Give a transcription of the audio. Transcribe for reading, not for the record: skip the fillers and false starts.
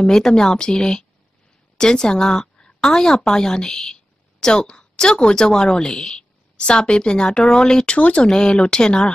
မေးသမျှဖြေတယ်။ကျင်းချံကအားရပါရနဲ့ကျုပ်ကိုကျုပ်ရတော့လေစာပေပညာတော်တော်လေးထူးချွန်တယ်လို့ထင်ထားတာ။